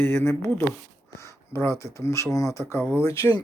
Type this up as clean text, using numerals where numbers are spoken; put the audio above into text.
Її не буду брати, тому що вона така величенька.